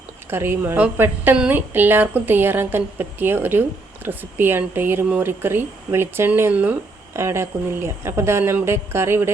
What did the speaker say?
കറിയുമാണ്. അപ്പോൾ പെട്ടെന്ന് എല്ലാവർക്കും തയ്യാറാക്കാൻ പറ്റിയ ഒരു റെസിപ്പിയാണ് കേട്ടോ ഈ ഒരു മോരിക്കറി. വെളിച്ചെണ്ണയൊന്നും ആഡാക്കുന്നില്ല. അപ്പോൾ ഇതാ നമ്മുടെ കറി ഇവിടെ.